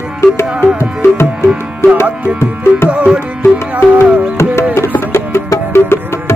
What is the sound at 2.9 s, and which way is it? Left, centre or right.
Music, right.